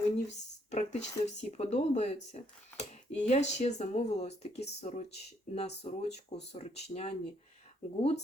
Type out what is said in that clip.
Мені практично всі подобаються. І я ще замовила ось такі на сорочку сорочняні гудзики.